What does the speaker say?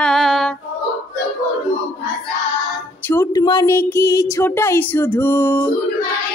ছুট মানে কি ছোটাই শুধু?